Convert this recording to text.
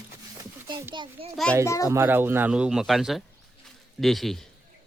Guys, અમારા આવું નાનું એવું મકાન છે, દેશી.